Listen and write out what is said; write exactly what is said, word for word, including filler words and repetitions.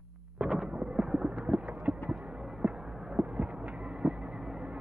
(no speech)